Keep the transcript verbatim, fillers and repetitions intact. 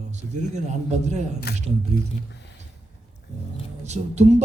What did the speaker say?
ಸುಧೀರ್ಗೆ ನಾನು ಬಂದರೆ ಅಷ್ಟೊಂದು ಪ್ರೀತಿ. ಸೊ ತುಂಬ.